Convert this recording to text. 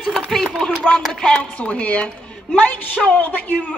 To the people who run the council here, make sure that you